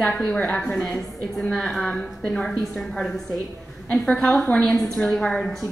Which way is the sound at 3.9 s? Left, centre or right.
Centre.